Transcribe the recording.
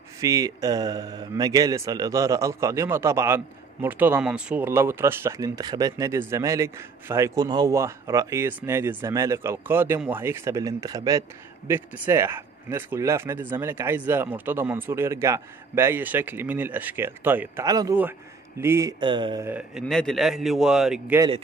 في مجالس الإدارة القادمة. طبعا مرتضى منصور لو ترشح لانتخابات نادي الزمالك فهيكون هو رئيس نادي الزمالك القادم وهيكسب الانتخابات باكتساح. الناس كلها في نادي الزمالك عايزة مرتضى منصور يرجع بأي شكل من الأشكال. طيب تعال نروح للنادي الأهلي ورجالة.